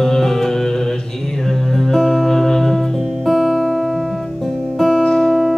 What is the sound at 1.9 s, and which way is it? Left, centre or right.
Music, centre.